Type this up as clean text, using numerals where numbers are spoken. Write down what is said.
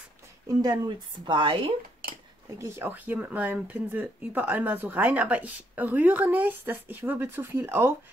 In der 02. Da gehe ich auch hier mit meinem Pinsel überall mal so rein. Aber ich rühre nicht, ich wirbel zu viel auf.